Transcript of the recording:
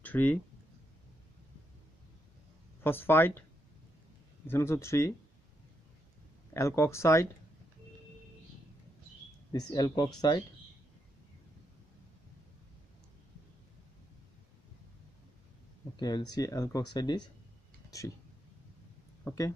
3, phosphide, this one also 3, alkoxide, this alkoxide, okay, we'll see alkoxide is 3. Okay.